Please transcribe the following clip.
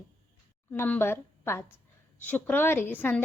Number 5. शुक्रवारी.